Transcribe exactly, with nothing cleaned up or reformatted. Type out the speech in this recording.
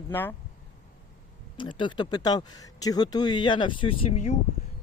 Одна. Той, хто питав, чи готую я на всю сім'ю.